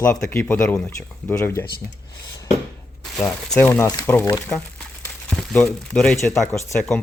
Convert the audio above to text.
Такий подаруночок. Дуже вдячні. Так, це у нас проводка. До речі, також це.